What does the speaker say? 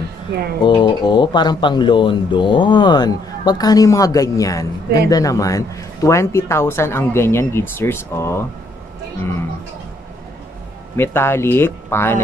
Yan. Oo, parang pang London. Magkano yung mga ganyan? Ganda naman. 20,000 ang ganyan, Gidsers, oh. Metallic panel.